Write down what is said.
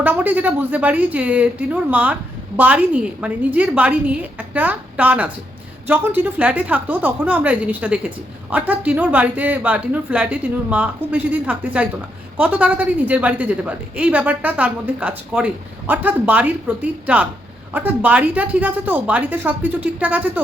মোটামুটি যেটা বুঝতে পারি যে টিনুর মার বাড়ি নিয়ে, মানে নিজের বাড়ি নিয়ে একটা টান আছে। যখন টিনু ফ্ল্যাটে থাকতো তখনও আমরা এই জিনিসটা দেখেছি। অর্থাৎ টিনুর বাড়িতে বা টিনুর ফ্ল্যাটে টিনুর মা খুব বেশি দিন থাকতে চাইতো না, কত তাড়াতাড়ি নিজের বাড়িতে যেতে পারবে এই ব্যাপারটা তার মধ্যে কাজ করে। অর্থাৎ বাড়ির প্রতি টান, অর্থাৎ বাড়িটা ঠিক আছে তো, বাড়িতে সব কিছু ঠিকঠাক আছে তো।